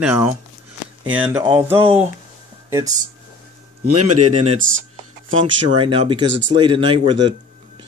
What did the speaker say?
Now, and although it's limited in its function right now because it's late at night where the